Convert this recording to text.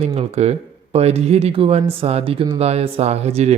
നിങ്ങൾക്ക് പരിഹരിക്കുവാൻ സാധിക്കുന്നതായ സാഹചര്യം.